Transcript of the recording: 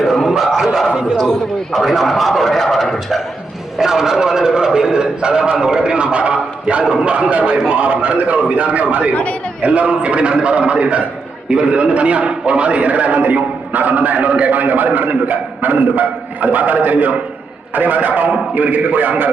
ரொம்ப அகங்காரம் வந்துருச்சு அப்படின்னு அவன் பார்த்த உடனே அப்பா கண்டுபிடிச்சிட்டார். ஏன்னா அவன் நடந்து வந்து அப்படி இருந்தது. சாதாரண அந்த உலகத்திலையும் நாம் பார்க்கலாம், யாருக்கு ரொம்ப அகங்காரமா இருக்கும் அவன் நடந்துக்கிற ஒரு விதானமே ஒரு மாதிரி இருக்கும். எல்லாரும் எப்படி நடந்துப்பாரோ அந்த மாதிரி இருக்காரு. இவருக்கு வந்து தனியா ஒரு மாதிரி எனக்கு தான் எல்லாம் தெரியும், நான் சொன்னா எல்லாரும் கேட்கணுங்கிற மாதிரி நடந்துட்டு இருப்பார். அது பார்த்தாலே தெரிஞ்சிடும். அதே மாதிரி அப்பாவும் இவருக்கு இருக்கக்கூடிய அகங்காரம்.